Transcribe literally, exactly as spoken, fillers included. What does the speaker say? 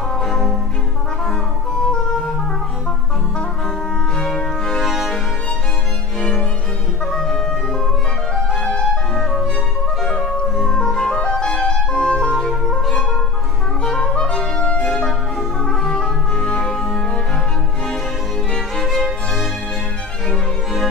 (no speech)